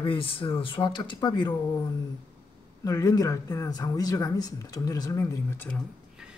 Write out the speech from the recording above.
베이스 수학적 집합 이론을 연결할 때는 상호 이질감이 있습니다. 좀 전에 설명드린 것처럼.